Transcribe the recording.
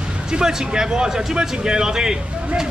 这尾穿起来无好食，这尾穿起来偌济？